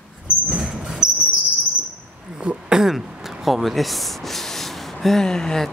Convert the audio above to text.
ホームです。